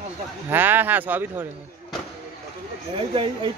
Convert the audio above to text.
হ্যাঁ হ্যাঁ, সবই ধরে। এই।